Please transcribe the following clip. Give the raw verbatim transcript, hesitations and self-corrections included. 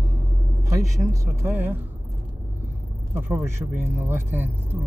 Patience, I tell you. I probably should be in the left hand.